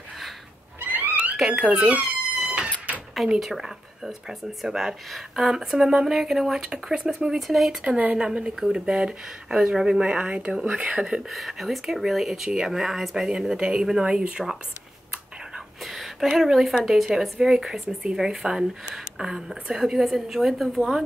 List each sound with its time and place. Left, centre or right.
0.7 s cat: right
1.4 s speech: centre
2.0 s cat: right
3.3 s speech: centre
7.4 s speech: centre
8.2 s speech: centre
11.2 s speech: centre
15.8 s a sound: centre
16.3 s speech: centre